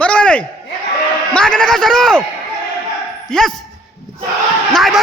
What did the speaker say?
बरोबर आहे. माग नका सरू. येस, नाही.